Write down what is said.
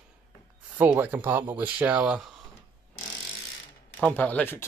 Full wet compartment with shower. Pump out electric